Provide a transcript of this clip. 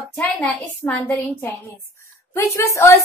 China is Mandarin Chinese, which was also